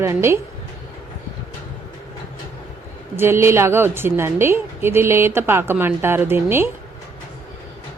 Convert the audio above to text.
చూడండి, జెల్లీలాగా వచ్చిందండి. ఇది లేత పాకం అంటారు దీన్ని.